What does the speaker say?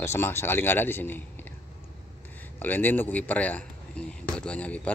Kalau sama sekali nggak ada di sini ya. Kalau ini untuk wiper ya, ini dua-duanya wiper.